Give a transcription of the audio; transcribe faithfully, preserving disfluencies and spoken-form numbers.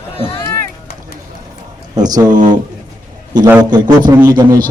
So ఇలా ఒక eco friendly Ganesh.